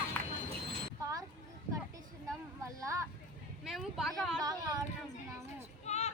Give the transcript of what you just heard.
Park కట్టించడం వల్ల మేము బాగా ఆడుకుంటున్నాము.